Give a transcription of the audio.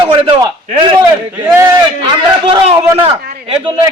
করে দেওয়া। কি বলেন? আমরা বড় হব না, এজন্য।